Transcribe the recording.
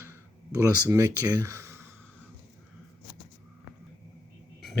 Burası Mekke.